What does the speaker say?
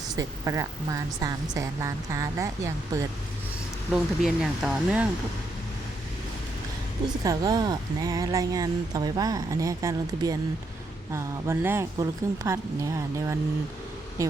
เสร็จประมาณ 300,000 ล้านค้า และยังเปิด ลงทะเบียนอย่างต่อเนื่อง ผู้สื่อข่าวก็นะรายงานต่อไปว่าอันนี้การลงทะเบียน วันแรกคนละครึ่งพัดเนี่ยในวัน